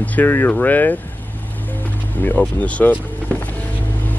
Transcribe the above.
Interior red. Let me open this up.